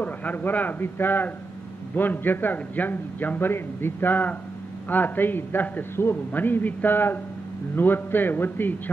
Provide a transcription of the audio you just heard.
ہر گورا بیتگ، بن جتگ جنگی جمبرین دیتگ، آ تئی دست سوب منی بیتگ، نوت وتی۔